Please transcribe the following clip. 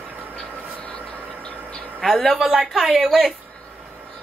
I love her like Kanye West.